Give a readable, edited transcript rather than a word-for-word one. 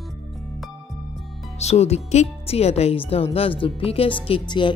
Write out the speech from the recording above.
So the cake tier that is down, that's the biggest cake tier.